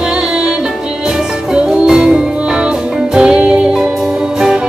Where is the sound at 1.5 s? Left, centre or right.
Centre.